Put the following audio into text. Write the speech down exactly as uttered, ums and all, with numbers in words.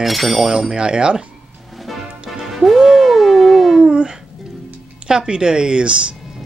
Lantern oil, may I add. Woo! Happy days!